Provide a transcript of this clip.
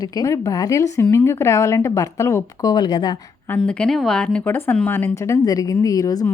మరి భార్యలు స్విమ్మింగ్కి రావాలంటే భర్తలు ఒప్పుకోవాలి కదా, అందుకనే వారిని కూడా సన్మానించడం జరిగింది ఈరోజు.